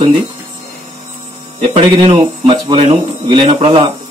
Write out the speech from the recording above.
ఉంది. ఎప్పటికీ నేను మర్చిపోలేను. వీలైనప్పుడల్లా.